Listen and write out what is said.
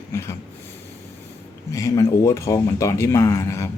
นะครับ ไม่ให้มัน over torque เหมือนตอนที่มานะครับ